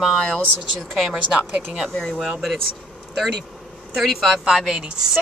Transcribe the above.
Miles, which the camera's not picking up very well, but it's 35,586.